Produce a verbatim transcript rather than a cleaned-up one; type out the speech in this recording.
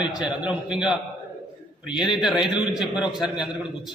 ఇచ్చారు. అందులో ముఖ్యంగా మరి ఏదైతే రైతుల గురించి చెప్పారో ఒకసారి మీ అందరూ కూడా గుర్తు.